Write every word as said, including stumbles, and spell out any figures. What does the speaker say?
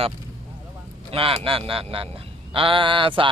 นั่นนั่นนั่นนั่นอ่าส